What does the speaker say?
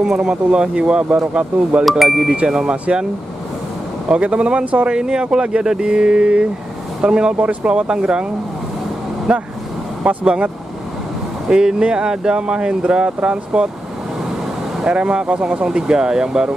Warahmatullahi wabarakatuh. Balik lagi di channel Mas Yan. Oke teman-teman, sore ini aku lagi ada di Terminal Poris Plawad Tangerang. Nah, pas banget. Ini ada Mahindra Transport RMH 003 yang baru